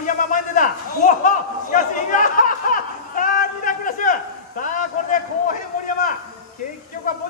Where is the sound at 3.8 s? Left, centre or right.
Left.